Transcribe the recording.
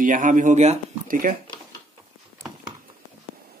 यहाँ भी हो गया, ठीक है।